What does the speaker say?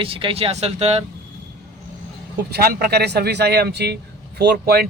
शिकायची असेल तर खूप छान प्रकारे सर्व्हिस आहे आमची. 4.